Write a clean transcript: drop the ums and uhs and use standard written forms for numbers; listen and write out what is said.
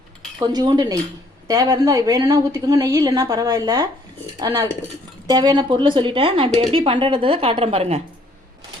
கொஞ்சோண்டு நெய் தேவை இருந்தால் வேணும்னா ஊற்றிக்கோங்க, நெய் இல்லைன்னா பரவாயில்ல. நான் தேவையான பொருளை சொல்லிட்டேன். நான் இப்போ எப்படி பண்ணுறதை காட்டுறேன் பாருங்கள்.